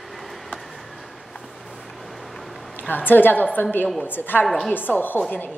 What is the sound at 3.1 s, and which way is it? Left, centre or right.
A woman's voice, left.